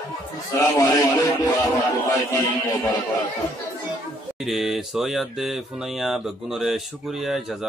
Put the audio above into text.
Assalamu alaikum wa rahmatullahi wa barakatuhu. Re sóiyadde fúnaiya beggúnore cúkuriya, jaza.